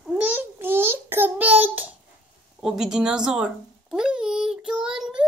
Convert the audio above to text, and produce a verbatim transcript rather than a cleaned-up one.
Bir, bir köpek. O bir dinozor. Bir.